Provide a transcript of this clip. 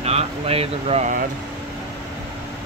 Not lay the rod.